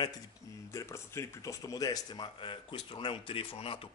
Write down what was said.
Delle prestazioni piuttosto modeste, ma questo non è un telefono nato.